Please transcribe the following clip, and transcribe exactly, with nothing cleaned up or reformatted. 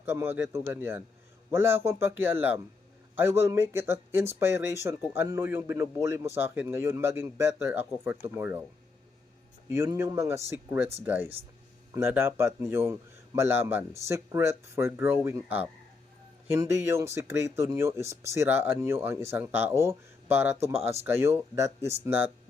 Ka, mga ganito ganyan. Wala akong pakialam. I will make it an inspiration kung ano yung binubuli mo sa akin ngayon, maging better ako for tomorrow. Yun yung mga secrets, guys, na dapat niyong malaman. Secret for growing up. Hindi yung sikreto nyo is siraan nyo ang isang tao para tumaas kayo. That is not.